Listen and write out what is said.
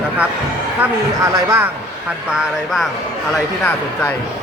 นะครับ ถ้ามีอะไรบ้างพันธุ์ปลาอะไรบ้างอะไรที่น่าสนใจ